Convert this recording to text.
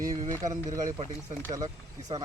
मी विवेकानंद बिरगाळे पाटील, संचालक, किसान.